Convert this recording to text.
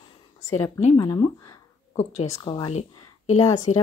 సిరప్ని మనము కుక్ చేసుకోవాలి. ఇలా సిరప్.